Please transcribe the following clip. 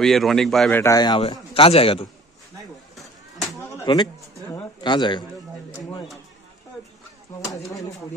ये रोनिक भाई बैठा है यहाँ पे। कहाँ जाएगा तू रोनिक, कहाँ जाएगा?